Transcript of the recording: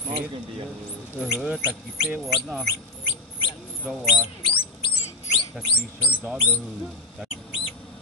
Tag kis peb ua noj rau uas tag kis sawv ntxov ntawd.